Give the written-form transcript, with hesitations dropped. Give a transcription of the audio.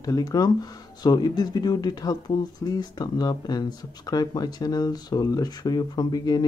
Telegram. So if this video did helpful, please thumbs up and subscribe my channel. So let's show you from beginning.